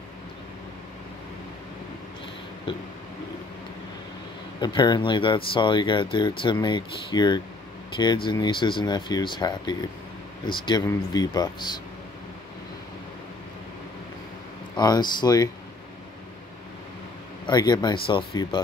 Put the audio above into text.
Apparently that's all you gotta do to make your kids and nieces and nephews happy, is give them V-Bucks. Honestly, I give myself V-Bucks.